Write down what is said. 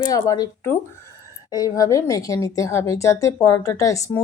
আবার একটু এইভাবে মেখে নিতে হবে যাতে পরোটাটা স্মুথ।